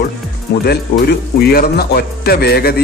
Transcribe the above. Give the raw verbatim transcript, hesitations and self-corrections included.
മുതൽ ഒരു ഉയർന്ന ഒറ്റ വേഗത.